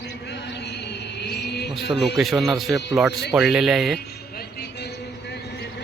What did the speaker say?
मस्त लोकेशन असे प्लॉट्स पडलेले आहे.